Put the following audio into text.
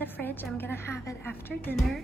The fridge, I'm gonna have it after dinner.